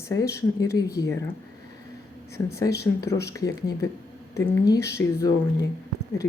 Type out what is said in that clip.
Sensation і Riviera. Sensation трошки як ніби темніший зовні.